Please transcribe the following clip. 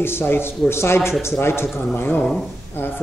These sites were side trips that I took on my own. For